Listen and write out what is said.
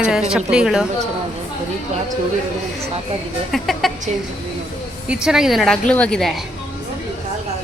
ಚಪ್ಪಲಿಗಳು. ಚೆನ್ನಾಗಿದೆ. ಬರೀ ಕ್ಲಾಕ್ಸ್ ನೋಡಿ ನೋಡಿ ನಂಗೆ ಸಾಕಾಗಿದೆ. ಚೇಂಜ್ ನೋಡಿ. ಇದು ಚೆನ್ನಾಗಿದೆ ನೋಡಿ, ಅಗ್ಲವಾಗಿದೆ.